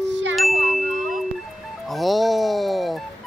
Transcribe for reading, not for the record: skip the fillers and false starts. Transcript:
虾皇哦。哦。